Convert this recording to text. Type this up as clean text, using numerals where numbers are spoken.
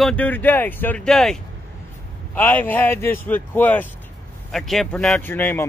Gonna do today? So today, I've had this request. I can't pronounce your name, I'm